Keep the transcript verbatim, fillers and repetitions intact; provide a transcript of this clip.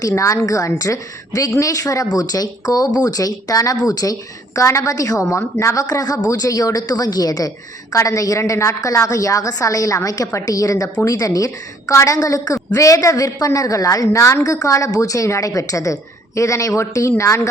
நான்கு அன்று விக்னேஸ்வர பூஜை, கோபூஜை, தனபூஜை, கணபதி ஹோமம், நவக்கிரக பூஜையோடு துவங்கியது. கடந்த இரண்டு நாட்களாக யாகசாலையில் அமைக்கப்பட்டு இருந்த புனித நீர் கடங்களுக்கு வேத விற்பன்னர்களால் நான்கு கால பூஜை நடைபெற்றது. இதனை ஒட்டி நான்கு.